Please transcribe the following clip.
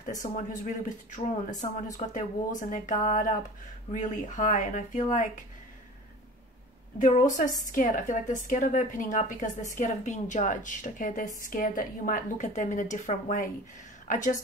There's someone who's really withdrawn. There's someone who's got their walls and their guard up really high. And I feel like they're also scared. I feel like they're scared of opening up because they're scared of being judged, okay? They're scared that you might look at them in a different way. I just